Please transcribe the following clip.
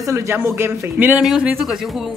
Eso lo llamo Gamefail. Miren, amigos, en esta ocasión jugué un